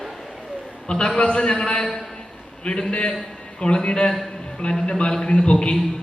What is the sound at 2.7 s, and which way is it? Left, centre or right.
Speech, left.